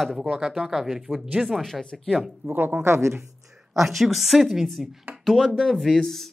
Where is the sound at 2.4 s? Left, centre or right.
Right.